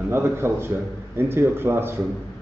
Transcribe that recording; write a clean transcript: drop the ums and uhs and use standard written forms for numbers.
Another culture into your classroom.